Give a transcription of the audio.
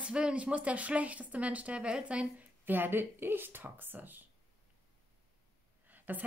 Willen, ich muss der schlechteste Mensch der Welt sein, werde ich toxisch. Das